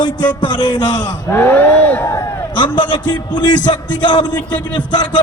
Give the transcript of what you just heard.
হইতে পারে না। আমরা দেখি পুলিশ একদিকে আওয়ামী লীগকে গ্রেফতার করে।